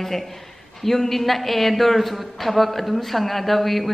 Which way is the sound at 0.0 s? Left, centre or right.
Centre.